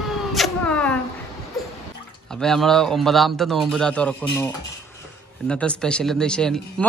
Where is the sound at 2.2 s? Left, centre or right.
Centre.